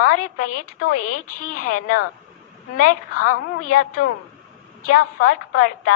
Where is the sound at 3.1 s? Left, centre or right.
Left.